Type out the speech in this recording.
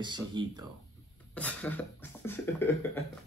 She heat though.